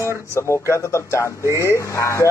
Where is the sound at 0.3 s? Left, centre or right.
Left.